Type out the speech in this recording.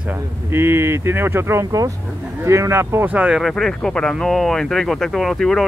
Y tiene 8 troncos, tiene una poza de refresco para no entrar en contacto con los tiburones.